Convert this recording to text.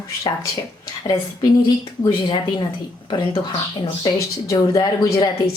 શાક છે. રેસીપીની રીત ગુજરાતી નથી, પરંતુ હા, એનો ટેસ્ટ જોરદાર ગુજરાતી.